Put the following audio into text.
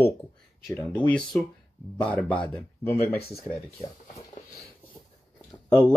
Pouco. Tirando isso, barbada. Vamos ver como é que se escreve aqui, ó.